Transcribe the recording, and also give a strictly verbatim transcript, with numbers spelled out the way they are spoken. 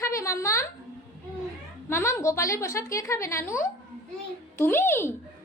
খাবে মাম্মাম? মাম্মাম, গোপালের প্রসাদ কে খাবে নানু? তুমি?